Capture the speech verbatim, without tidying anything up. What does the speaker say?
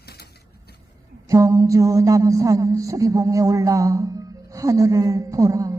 경주 남산 수리봉에 올라 하늘을 보라.